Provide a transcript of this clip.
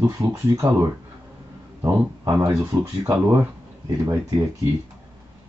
Do fluxo de calor. Então, análise do fluxo de calor, ele vai ter aqui.